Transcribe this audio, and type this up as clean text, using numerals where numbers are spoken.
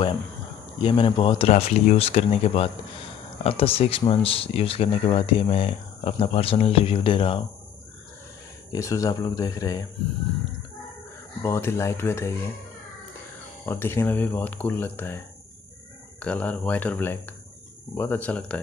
ये मैंने बहुत रफली यूज़ करने के बाद, after 6 months use करने के बाद ये मैं अपना पर्सनल रिव्यू दे रहा हूँ। ये शूज़ आप लोग देख रहे हैं, बहुत ही लाइट वेट है ये और दिखने में भी बहुत कूल लगता है। कलर वाइट और ब्लैक बहुत अच्छा लगता है।